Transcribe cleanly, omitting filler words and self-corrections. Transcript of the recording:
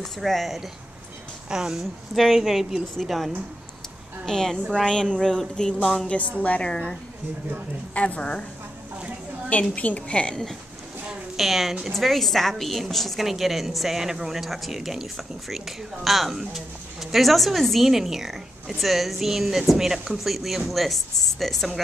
Thread. Very, very beautifully done. And Brian wrote the longest letter ever in pink pen. And it's very sappy, and she's gonna get it and say, I never want to talk to you again, you fucking freak. There's also a zine in here. It's a zine that's made up completely of lists that some girl